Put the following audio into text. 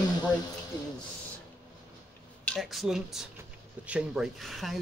Chainbrake is excellent. The chain brake